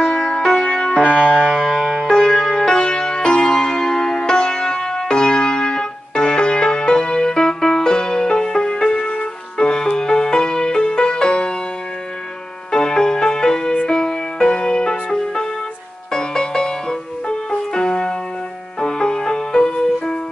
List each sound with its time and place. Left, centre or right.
0.4 s music: centre
0.7 s music: left
1.6 s music: centre; by 11.5 s left
12.7 s music: centre